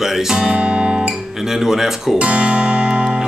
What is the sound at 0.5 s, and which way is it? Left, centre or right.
Guitar, right.